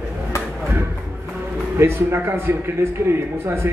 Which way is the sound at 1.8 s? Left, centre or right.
Right.